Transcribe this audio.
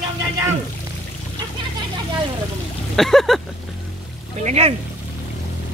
Pilingan.